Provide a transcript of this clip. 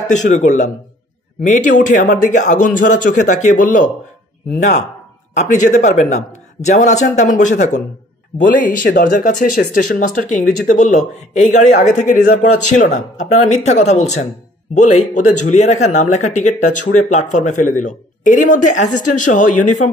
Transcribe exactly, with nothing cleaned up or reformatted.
ডাকতে শুরু করলাম। মেয়েটি উঠে আমার দিকে আগুন ঝরা চোখে তাকিয়ে বলল, না, আপনি যেতে পারবেন না, যেমন আছেন তেমন বসে থাকুন। বলেই সে দরজার কাছে এসে স্টেশন মাস্টারকে ইংরেজিতে বলল, এই গাড়ি আগে থেকে রিজার্ভ করা ছিল না, আপনারা মিথ্যা কথা বলছেন। বলেই ওদের ঝুলিয়ে রাখা নাম লেখা টিকিটটা ছুঁড়ে প্ল্যাটফর্মে ফেলে দিল। এরই মধ্যে অ্যাসিস্ট্যান্ট সহ ইউনিফর্ম।